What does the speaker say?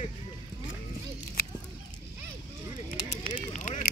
Eso, ahora.